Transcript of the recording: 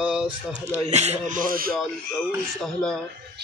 سهل إلا ما جعلته سهلا۔